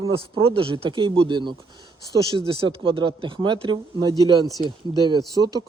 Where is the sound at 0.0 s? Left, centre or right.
Right.